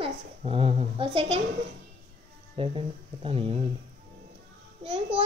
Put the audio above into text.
Musk. हाँ। और second? Second पता नहीं है मुझे।